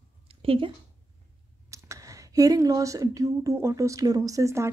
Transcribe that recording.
ठीक है। Hearing loss due to otosclerosis that